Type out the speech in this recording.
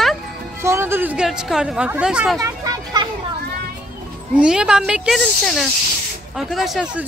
Sonra da rüzgarı çıkardım arkadaşlar. Niye, ben beklerim seni. Arkadaşlar siz